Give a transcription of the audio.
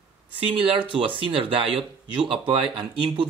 Similar to a Zener diode, you apply an input